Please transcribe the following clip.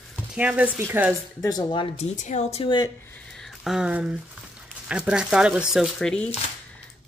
Canvas because there's a lot of detail to it. But I thought it was so pretty.